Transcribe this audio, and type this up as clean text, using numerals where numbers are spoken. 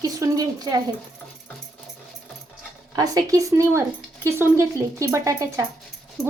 किसून घ्यायचे आहेत. असे किसणीवर किसून घेतले की बटाट्याच्या.